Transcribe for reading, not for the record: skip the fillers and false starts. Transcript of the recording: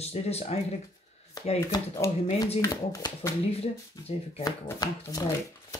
Dus dit is eigenlijk, ja, je kunt het algemeen zien, ook voor de liefde. Eens even kijken wat nog erbij.